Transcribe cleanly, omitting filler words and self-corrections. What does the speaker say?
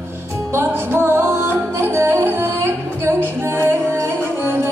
Bakma neden göklere.